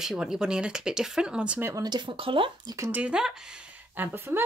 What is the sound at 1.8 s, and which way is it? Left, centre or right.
Speech, right.